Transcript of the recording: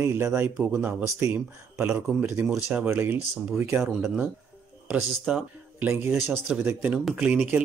ഇല്ലാതായി പോകുന്ന അവസ്ഥയും പലർക്കും രതിമൂർച്ഛാ വേളയിൽ സംഭവിക്കാറുണ്ടെന്ന് പ്രശസ്ത ലൈംഗികശാസ്ത്ര വിദഗ്ധനും ക്ലിനിക്കൽ